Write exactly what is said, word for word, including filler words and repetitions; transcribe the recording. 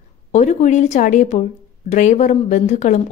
ഒരു കുഴിയിൽ ചാടിയപ്പോൾ ഡ്രൈവറും ബന്ധുക്കളും.